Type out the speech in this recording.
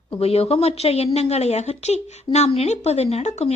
உபயோகமற்ற எண்ணங்களை அகற்றி நாம் நினைப்பது நடக்கும்.